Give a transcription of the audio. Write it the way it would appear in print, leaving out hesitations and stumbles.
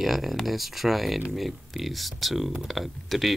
Yeah, and let's try and make these to a 3.